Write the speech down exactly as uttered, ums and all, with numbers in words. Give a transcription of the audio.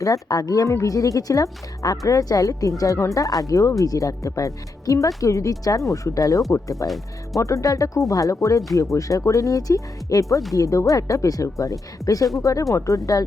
রাত আগেই আমি ভিজিয়ে রেখেছিলাম। আপনারা চাইলে তিন চার ঘন্টা আগেও ভিজিয়ে রাখতে পারেন, কিংবা কেউ যদি চান মসুর ডালেও করতে পারেন। মটর ডালটা খুব ভালো করে ধুয়ে পরিষ্কার করে নিয়েছি। এরপর দিয়ে দেবো একটা প্রেশার কুকারে। প্রেশার কুকারে মটর ডাল।